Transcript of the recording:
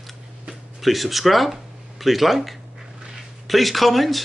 Please subscribe, please like, please comment.